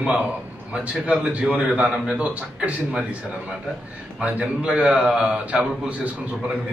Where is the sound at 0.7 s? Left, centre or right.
Right.